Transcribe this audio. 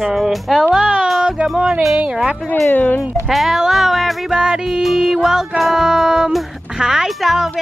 Hello, good morning or afternoon. Hello, everybody. Welcome. Hi, Salve.